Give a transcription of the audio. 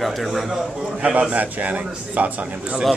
Out there and run. How about Matt Janning? Thoughts on him? I love